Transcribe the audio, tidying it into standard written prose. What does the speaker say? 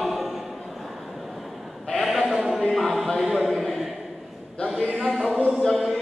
แถมรัฐมนตรีมหาดไทยด้วยไม่แน่ ยังมีณัฐวุฒิยังมี